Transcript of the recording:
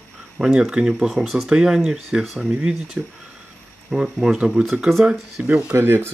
Монетка не в плохом состоянии, все сами видите. Вот, можно будет заказать себе в коллекцию.